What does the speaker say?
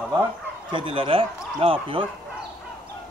Var. Kedilere ne yapıyor?